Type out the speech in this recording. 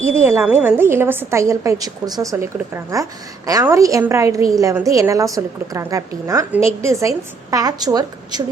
இது எல்லாமே வந்து இலவச தையல் பயிற்சி கோர்ஸாக சொல்லிக் கொடுக்குறாங்க. ஆரி எம்ப்ராய்டரியில் வந்து என்னெல்லாம் சொல்லிக் கொடுக்குறாங்க அப்படின்னா neck designs, patch work,